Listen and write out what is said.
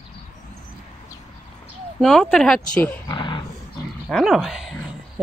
No, trhači. Ano.